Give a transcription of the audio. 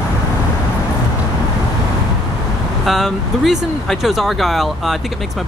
The reason I chose Argyll, I think it makes my